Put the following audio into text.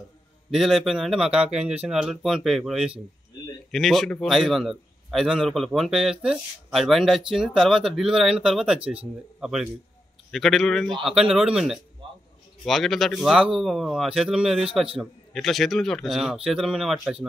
Diesel అయిపోయిందంటే మా కాక ఏం చేసింది, ఆల్రెడీ ఫోన్ పే కూడా చేసింది. ఎన్ని ఇచ్చిండు ఫోన్? 500 రూపాయలు ఫోన్ పే చేస్తే అది బండి వచ్చింది. తర్వాత డెలివరీ అయిన తర్వాత వచ్చేసింది. అప్పటికి ఎక్కడ డెలివరీ అయింది? అక్కడ రోడ్డు మీదనే. వాగెట్లా దాటి? వాగు ఆ చేతుల మీద తీసుకొచ్చినాం. ఎట్లా చేతుల నుంచి పట్టుకొచ్చిందా? చేతుల మీద పట్టుకొచ్చినాం.